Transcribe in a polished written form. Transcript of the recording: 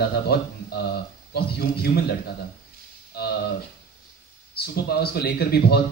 था, बहुत ह्यूमन लड़का था। सुपर पावर्स को लेकर भी बहुत।